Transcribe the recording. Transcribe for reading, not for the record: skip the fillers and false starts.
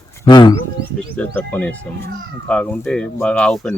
Pesticide తక్కువనే వేస్తాము. కాకుంటే బాగా ఆవు పెండ.